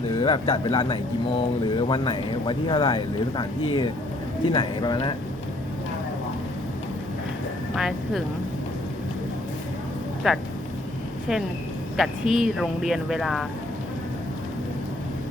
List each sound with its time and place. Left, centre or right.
0.2 s speech: centre
7.8 s speech: centre
10.3 s speech: centre
11.9 s speech: centre